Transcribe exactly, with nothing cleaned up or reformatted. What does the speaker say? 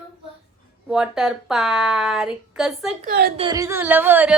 Water park. कसं कळतं रे तुला बरं?